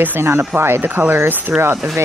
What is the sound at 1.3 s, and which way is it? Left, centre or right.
Speech, right.